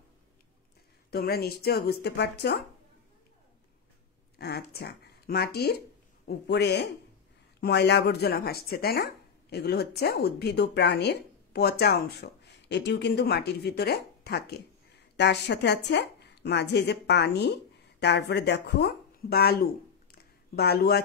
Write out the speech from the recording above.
তোমরা নিশ্চয় বুঝতে পারছো। আচ্ছা, মাটির উপরে ময়লা আবর্জনা ভাসছে, তাই না? এগুলো হচ্ছে উদ্ভিদ ও প্রাণীর পচা অংশ, এটিও কিন্তু মাটির ভিতরে থাকে। তার সাথে আছে মাঝে যে পানি, তারপরে দেখো বালু, বালু।